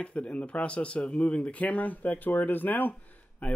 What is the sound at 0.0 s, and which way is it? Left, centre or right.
Speech, left.